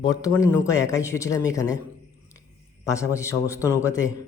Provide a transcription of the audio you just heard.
বর্তমানে নৌকায় একাই শুয়েছিলাম এখানে, পাশাপাশি সমস্ত নৌকাতে।